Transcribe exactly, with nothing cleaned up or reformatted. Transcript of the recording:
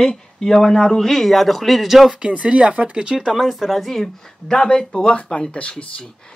یوه ناروغي یا د خولې د جوف کینسري آفت که چیرته منځته راځي، دا باید په وخت باندې تشخیص شي.